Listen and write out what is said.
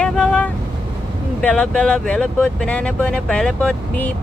Bella. Bella, Bella, Bella, put, banana, banana, Bella, put, beep.